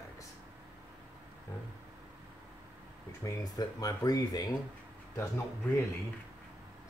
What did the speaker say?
Which means that my breathing does not really